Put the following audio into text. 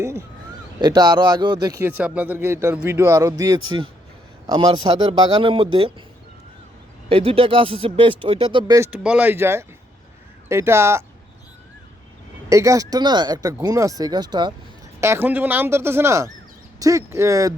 এটা আরও আগেও দেখিয়েছি আপনাদেরকে, এটার ভিডিও আরও দিয়েছি। আমার ছাদের বাগানের মধ্যে এই দুইটা গাছ হচ্ছে বেস্ট, ওইটা তো বেস্ট বলাই যায়। এটা এই গাছটা না একটা গুণ আছে, এই গাছটা এখন যেমন আম ধরতেছে না, ঠিক।